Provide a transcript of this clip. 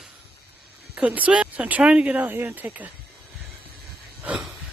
Couldn't swim, so I'm trying to get out here and take a.